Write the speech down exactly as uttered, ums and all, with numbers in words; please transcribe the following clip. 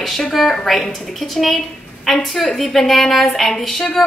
Sugar right into the KitchenAid. And to the bananas and the sugar,